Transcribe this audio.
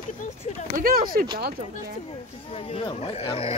Look at those two dogs over there. Look at that white animal.